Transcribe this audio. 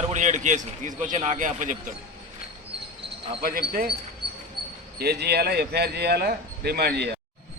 కూడా 7 కేసు తీసుకొచ్చి నాకే అప్పచెప్తాడు. అప్పచెప్తే కేసు చేయాలా, ఎఫ్ఐఆర్ చేయాలా, రిమాండ్ చేయాలా.